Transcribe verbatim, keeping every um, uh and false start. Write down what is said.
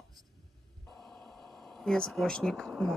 Jest głośnik.